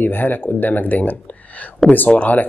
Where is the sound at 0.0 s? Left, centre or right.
Left.